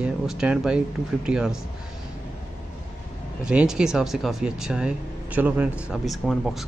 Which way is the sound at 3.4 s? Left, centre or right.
Centre.